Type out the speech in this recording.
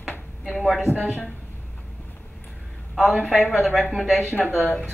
Any more discussion? All in favor of the recommendation of the